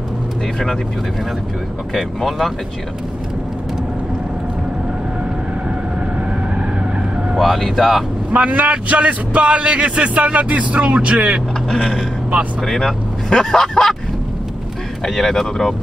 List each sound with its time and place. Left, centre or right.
2.0 s speech: centre
7.3 s speech: centre
8.3 s a man's voice: right
12.6 s speech: centre
15.0 s speech: centre